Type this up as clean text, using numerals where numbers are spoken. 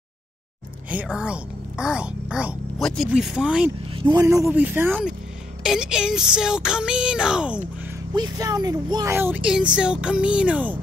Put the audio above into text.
Hey, Earl, Earl, Earl, what did we find? You want to know what we found? An Insel Camino! We found a wild Insel Camino!